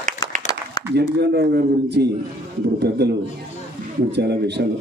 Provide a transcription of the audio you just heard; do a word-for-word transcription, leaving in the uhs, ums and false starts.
జగజీవన్ రావు గారి గురించి ఇప్పుడు పెద్దలు చాలా విషయాలు.